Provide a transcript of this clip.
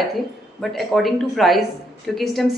थे, but according to price, क्योंकि इस टाइम।